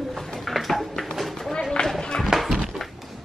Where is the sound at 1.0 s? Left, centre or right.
Centre.